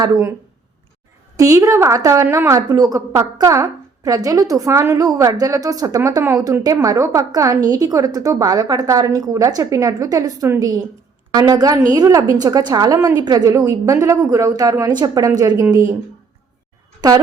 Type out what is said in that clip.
తీవ్ర వాతావరణ మార్పులు. ఒక పక్క ప్రజలు తుఫానులు, వరదలతో సతమతమవుతుంటే మరో పక్క నీటి కొరతతో బాధపడతారని కూడా చెప్పినట్లు తెలుస్తుంది. అనగా నీరు లభించక చాలామంది ప్రజలు ఇబ్బందులకు గురవుతారు అని చెప్పడం జరిగింది.